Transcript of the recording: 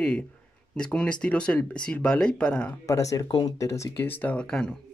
Es como un estilo Silvally para hacer counter, así que está bacano.